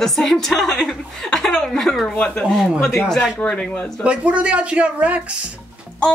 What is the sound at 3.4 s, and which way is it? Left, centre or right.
Speech, centre.